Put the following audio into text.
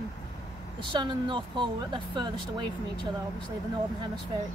The Sun and the North Pole were at their furthest away from each other. Obviously, the Northern Hemisphere,